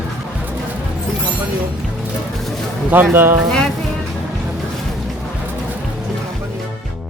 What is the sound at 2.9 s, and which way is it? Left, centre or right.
Speech, right.